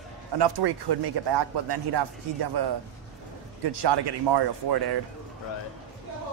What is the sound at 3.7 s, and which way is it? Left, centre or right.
A man's voice, right.